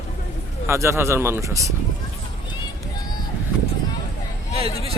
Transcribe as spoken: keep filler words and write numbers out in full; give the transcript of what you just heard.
হাজার হাজার মানুষ আছে।